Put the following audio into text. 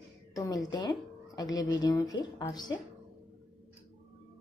तो मिलते हैं अगले वीडियो में फिर आपसे।